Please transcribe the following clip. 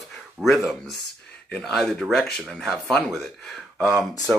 rhythms in either direction and have fun with it. So